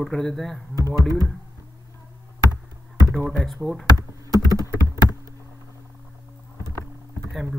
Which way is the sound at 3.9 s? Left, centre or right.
Right.